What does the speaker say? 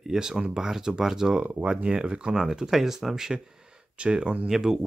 Jest on bardzo, bardzo ładnie wykonany. Tutaj zastanawiam się, czy on nie był